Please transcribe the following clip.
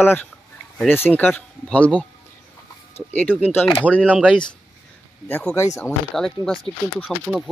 Colour racing car Volvo. তো এটু কিন্তু আমি ভরে নিলাম গাইস। দেখো গাইস, আমাদের কালেক্টিং বাস্কেট কিন্তু সম্পূর্ণ।